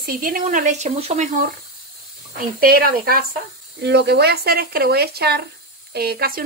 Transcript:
Si tienen una leche mucho mejor, entera de casa, lo que voy a hacer es que le voy a echar casi